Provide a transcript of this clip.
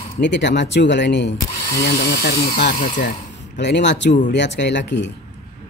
Ini tidak maju kalau ini, hanya untuk ngeter mutar saja. Kalau ini maju, lihat sekali lagi.